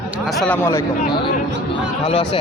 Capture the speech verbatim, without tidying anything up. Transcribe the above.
আসসালামু আলাইকুম, ভালো আছেন?